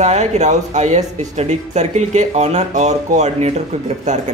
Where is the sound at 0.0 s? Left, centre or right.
Right.